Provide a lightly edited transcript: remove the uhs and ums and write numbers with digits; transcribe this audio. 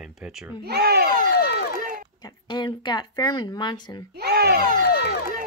Same pitcher. And we've got Thurman Munson. That might be my favorite.